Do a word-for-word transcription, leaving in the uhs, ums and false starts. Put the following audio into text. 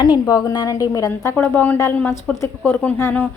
నేను బాగున్నానండి. మీరంతా కూడా బాగుండాలని మనస్ఫూర్తిగా కోరుకుంటున్నాను.